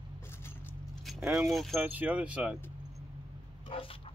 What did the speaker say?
And we'll attach the other side.